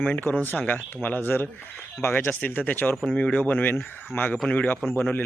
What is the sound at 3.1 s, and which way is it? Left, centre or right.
Speech, centre.